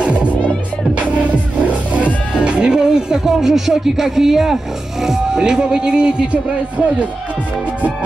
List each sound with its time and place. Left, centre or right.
0.0 s music: right
2.4 s speech: right